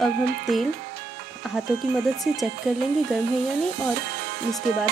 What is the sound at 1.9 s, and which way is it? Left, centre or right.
Speech, centre.